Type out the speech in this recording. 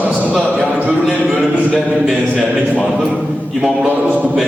Arasında yani görünen önümüzle bir benzerlik vardır. İmamlarımız bu